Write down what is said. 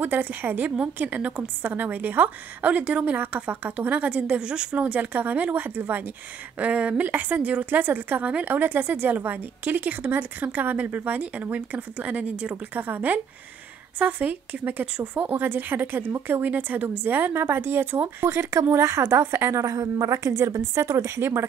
بودره الحليب ممكن انكم تستغناو عليها اولا ديروا ملعقة فقط. وهنا غادي نضيف جوج flans ديال الكراميل وواحد ال vanille. من الأحسن ديروا ثلاثة ديال الكراميل اولا ثلاثة ديال ال vanille. كاين اللي كيخدم هاد ال crème caramel بال vanille، أنا المهم كنفضل انني نديرو بالكراميل. صافي كيف ما كتشوفوا، وغادي نحرك هاد المكونات هادو مزيان مع بعضياتهم. وغير كملاحظه، فأنا راه مرة كندير بنص لتر د الحليب، مرة.